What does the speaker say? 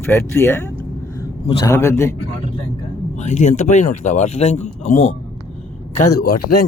ఫ్యాక్టరీయా? అమ్మో, చాలా పెద్ద. వాటర్ ట్యాంక్ ఇది ఎంత పైన ఉంటుందా వాటర్ ట్యాంక్? అమ్మో కాదు, వాటర్ ట్యాంక్.